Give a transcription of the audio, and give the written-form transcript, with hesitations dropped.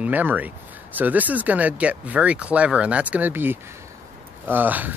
Memory. So this is going to get very clever, and that's going to be